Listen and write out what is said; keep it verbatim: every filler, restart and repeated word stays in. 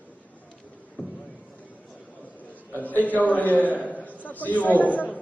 லைக்காவுடைய CEO.